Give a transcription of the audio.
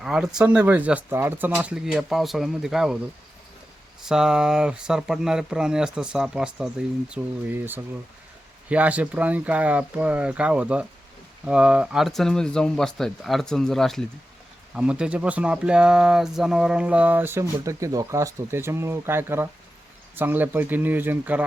अडचण नाही पाहिजे जास्त. अडचण असली की या पावसाळ्यामध्ये काय होतं, सरपटणारे प्राणी असतात, साप असतात, इंचू, हे सगळं, हे असे प्राणी काय होतं, अडचणीमध्ये जाऊन बसतायत अडचण जर असली ती. आणि मग त्याच्यापासून आपल्या जनावरांना 100% धोका असतो. त्याच्यामुळं काय करा, चांगल्यापैकी नियोजन करा.